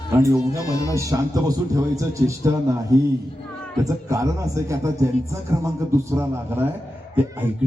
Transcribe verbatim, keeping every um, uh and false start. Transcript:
आणि एवढ्या महिलांना शांत बसून ठेवायचं चेष्टा नाही. त्याचं कारण असं आहे की आता ज्यांचा क्रमांक दुसरा लागलाय ते ऐकणार.